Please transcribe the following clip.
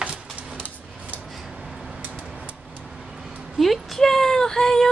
ゆっちゃん、おはよ。